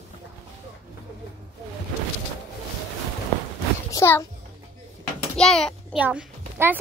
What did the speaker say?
So, yeah. That's